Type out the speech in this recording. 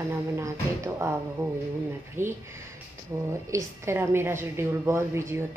खाना बना के तो अब हुई हूँ मैं फ्री। तो इस तरह मेरा शेड्यूल बहुत बिजी होता।